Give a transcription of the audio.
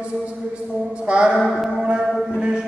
Iisus Hristos, care împreună cu Tine și